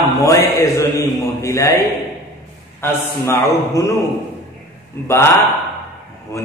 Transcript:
মই এজনী মহিলাই, আসমাউ শুনো বা।